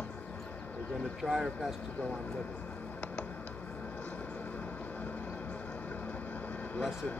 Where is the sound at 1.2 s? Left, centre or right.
Centre.